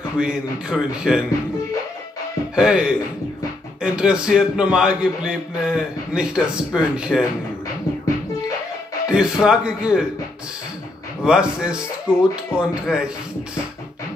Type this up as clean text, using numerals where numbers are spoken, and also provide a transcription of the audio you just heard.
Queen Krönchen. Hey, interessiert Normalgebliebene nicht das Böhnchen. Die Frage gilt, was ist gut und recht?